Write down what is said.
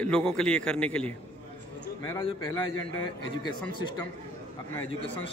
लोगों के लिए करने के लिए? मेरा जो पहला एजेंडा है एजुकेशन सिस्टम, अपना एजुकेशन।